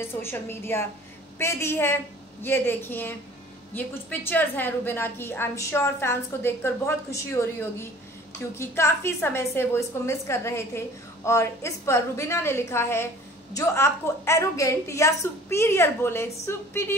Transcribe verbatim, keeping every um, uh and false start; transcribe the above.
Social media पे दी है। ये देखिए, ये कुछ पिक्चर्स हैं रुबीना की। I am sure fans को देखकर बहुत खुशी हो रही होगी क्योंकि काफ़ी समय से वो इसको मिस कर रहे थे। और इस पर रुबीना ने लिखा है, जो आपको एरोगेंट या सुपीरियर बोले, सुपीरियर।